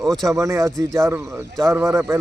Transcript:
ઓછા બને આજથી 4 વર્ષ પહેલાં.